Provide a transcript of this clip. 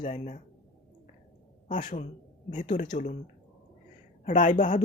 যায় না। আসুন, ভেতরে চলুন। রায়বাহাদুর।